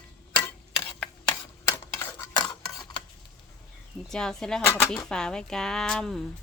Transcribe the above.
นี่เจ้า เสร็จแล้วเฮาก็ปิดฝาไว้กำ